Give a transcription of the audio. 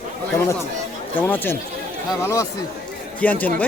কেমন আছেন? কেমন আছেন? হ্যাঁ, ভালো আছি। কি আনছেন ভাই?